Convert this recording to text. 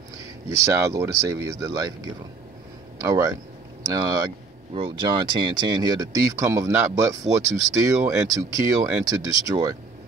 Yeshua, Lord and Savior, is the life giver. All right. I wrote John 10:10 here. The thief cometh not but for to steal and to kill and to destroy.